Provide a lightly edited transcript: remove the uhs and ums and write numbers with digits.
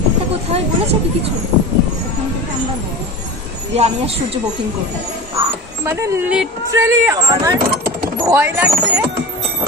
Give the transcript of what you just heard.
কোথায় বলেছে কি কিছু? ওখান থেকে আমরা নেবো, দিয়ে আমি আর সূর্য বোটিং করবো। মানে লিটারালি আমার ভয় লাগছে।